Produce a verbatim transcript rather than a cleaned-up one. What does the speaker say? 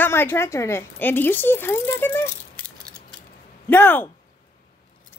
Got my tractor in it. And do you see a cutting deck in there? No!